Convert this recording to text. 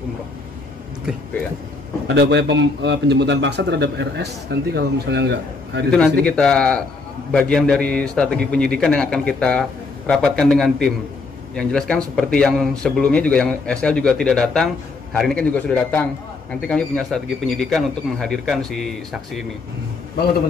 Umroh. Oke. Ya. Ada upaya penjemputan paksa terhadap RS nanti kalau misalnya nggak hadir. Itu nanti kita bagian dari strategi penyidikan yang akan kita rapatkan dengan tim. Yang jelas kan seperti yang sebelumnya juga yang SL juga tidak datang, hari ini kan juga sudah datang. Nanti kami punya strategi penyidikan untuk menghadirkan si saksi ini. Bang, untuk